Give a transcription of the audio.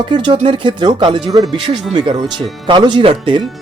ত্বকের যত্নের ক্ষেত্রেও কালোজিরার বিশেষ ভূমিকা রয়েছে। কালোজিরার তেল।